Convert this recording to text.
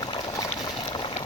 (no speech)